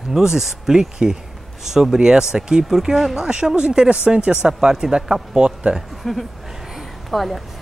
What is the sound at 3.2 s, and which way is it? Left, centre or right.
Speech, right.